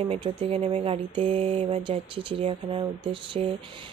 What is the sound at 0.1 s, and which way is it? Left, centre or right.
Speech, right.